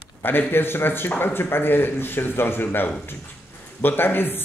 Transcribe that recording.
Pan je pierwszy raz czytał, czy pan je już się zdążył nauczyć? Bo tam jest.